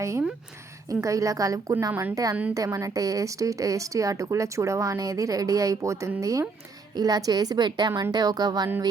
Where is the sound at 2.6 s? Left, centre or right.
Right.